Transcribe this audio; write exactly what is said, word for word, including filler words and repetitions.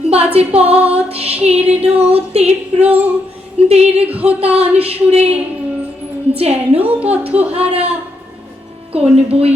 বাজে পথ শীর্ণ তীব্র দীর্ঘতান সুরে, যেন পথহারা কোন বই।